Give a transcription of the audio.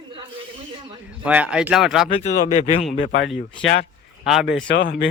ભાઈ, એટલામાં ટ્રાફિક તો બે ભેહું, બે પાડ્યું, ચાર, આ બે, સો બે.